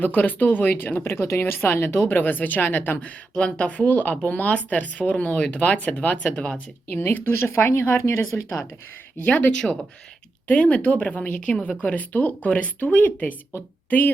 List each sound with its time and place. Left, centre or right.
0.0 s speech: left
1.0 s a woman's voice: left
3.3 s speech: centre
7.0 s speech: left
7.3 s speech: left
7.9 s speech: left
9.2 s speech: left
10.5 s speech: left
11.8 s speech: left